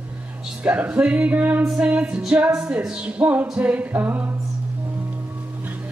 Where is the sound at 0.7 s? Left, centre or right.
Centre.